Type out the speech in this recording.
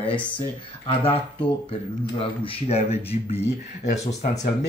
S adatto per l'uscita RGB, sostanzialmente.